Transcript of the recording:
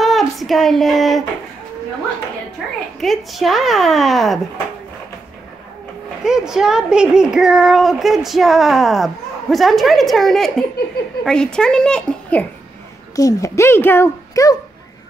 Skyla. Now look, you gotta turn it. Good job. Good job, baby girl. Good job. Was I'm trying to turn it. Are you turning it? Here. Give me. There you go. Go.